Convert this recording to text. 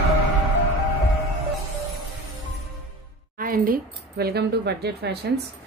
Hi అండి, welcome to budget fashions.